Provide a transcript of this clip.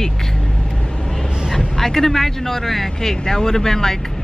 I can imagine ordering a cake. That would have been like